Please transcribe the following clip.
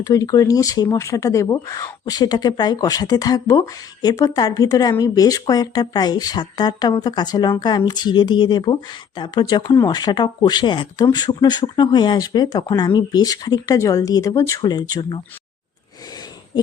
তৈরি করে নিয়ে সেই মশলাটা দেবো ও সেটাকে প্রায় কষাতে থাকবো। এরপর তার ভিতরে আমি বেশ কয়েকটা প্রায় 7টা 8টা মতো কাঁচা লঙ্কা আমি চিড়ে দিয়ে দেব। তারপর যখন মশলাটা কষে একদম শুকনো শুকনো হয়ে আসবে তখন আমি বেশ খানিকটা জল দিয়ে দেবো ঝোলের জন্য।